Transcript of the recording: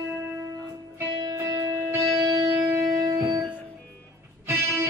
(no speech)